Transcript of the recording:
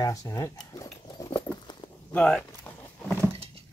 Gas in it. But